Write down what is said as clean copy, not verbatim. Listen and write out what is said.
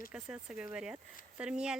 कसे आहात सगळे? बरे आहात? तर मी आले.